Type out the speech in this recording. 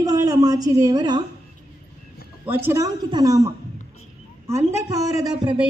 ಮಡಿವಾಳ ಮಾಚಿದೇವರ ವಚನಾಂಕಿತ ನಾಮ. ಅಂಧಕಾರದ ಪ್ರಭೆ.